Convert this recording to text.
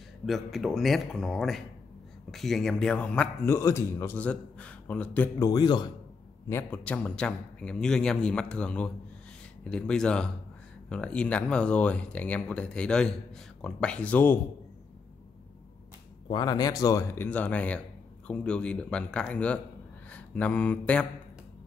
Được cái độ nét của nó này. Khi anh em đeo vào mắt nữa thì nó là tuyệt đối rồi, nét 100%, anh em như anh em nhìn mắt thường thôi. Thì đến bây giờ nó đã in ấn vào rồi thì anh em có thể thấy đây còn 7 rô, quá là nét rồi. Đến giờ này không điều gì được bàn cãi nữa. 5 tép.